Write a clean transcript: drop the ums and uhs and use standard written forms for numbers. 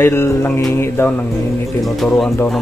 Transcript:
Dahil nanghihingi daw, tinuturuan daw ng